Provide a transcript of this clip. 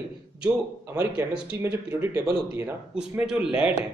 जो हमारी केमिस्ट्री में जो पीरियोडिक टेबल होती है ना, उसमें जो लेड है।